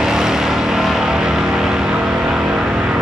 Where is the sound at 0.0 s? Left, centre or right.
Centre.